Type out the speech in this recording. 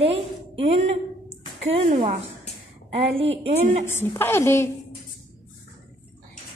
Une queue noire. Elle est une. Ce n'est pas elle est.